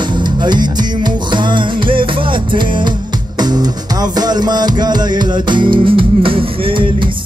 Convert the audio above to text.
הייתי מוכן לוותר, אבל מעגל הילדים החל.